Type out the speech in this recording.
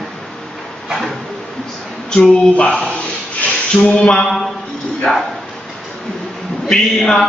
猪吧？猪吗？B 吗？